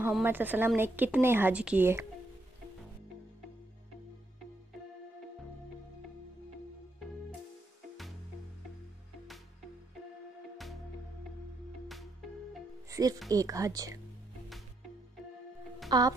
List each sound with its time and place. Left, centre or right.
0.0 s speech: centre
12.9 s speech: centre
15.9 s speech: centre